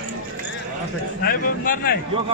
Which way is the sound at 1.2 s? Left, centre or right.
Left.